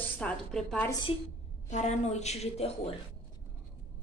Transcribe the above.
Assustado, prepare-se para a noite de terror.